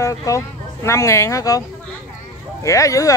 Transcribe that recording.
Cô? 5.000 hả cô? Rẻ dữ.